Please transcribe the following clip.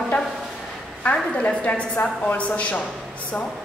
Bottom and the left axis are also shown. So